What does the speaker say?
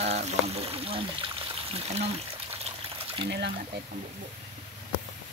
Mga buuan. Ang tanom. Ano lang natay pambubo.